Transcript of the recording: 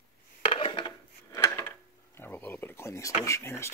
I have a little bit of cleaning solution here.